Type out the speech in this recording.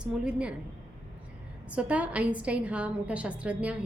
मूल विज्ञान आहे. स्वतः आईन्स्टाईन हा मोठा शास्त्रज्ञ आहे.